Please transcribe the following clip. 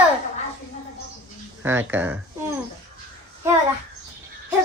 हा का? हे बघा. हे.